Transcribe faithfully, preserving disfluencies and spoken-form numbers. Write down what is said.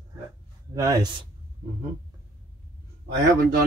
Nice. Mm-hmm. I haven't done.